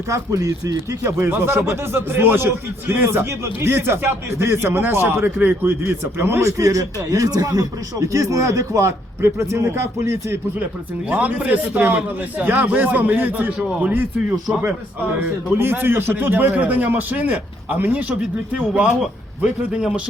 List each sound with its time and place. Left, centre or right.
0.1 s speech: right
1.0 s speech: right
6.6 s speech: right
11.1 s speech: centre
15.5 s speech: right
19.4 s a man's voice: centre